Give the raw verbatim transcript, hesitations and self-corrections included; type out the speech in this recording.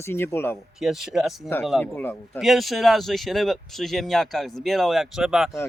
I nie bolało. Pierwszy raz i nie bolało. Tak, Nie bolało. Tak. Pierwszy raz, żeś rybę przy ziemniakach zbierał jak trzeba. Tak.